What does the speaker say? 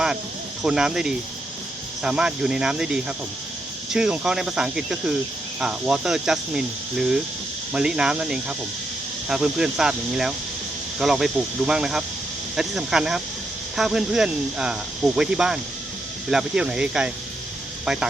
ารถทนน้ำได้ดี สามารถอยู่ในน้ำได้ดีครับผม ชื่อของเขาในภาษาอังกฤษก็คือwater jasmine หรือมะลิน้ำนั่นเองครับผม ถ้าเพื่อนๆทราบอย่างนี้แล้ว ก็ลองไปปลูกดูบ้างนะครับ และที่สำคัญนะครับ ถ้าเพื่อนๆปลูกไว้ที่บ้าน เวลาไปเที่ยวไหนไกลๆไปต่าง